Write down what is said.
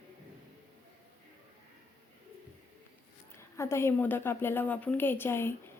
आता हे मोदक आपल्याला वाफून घ्यायचे आहे.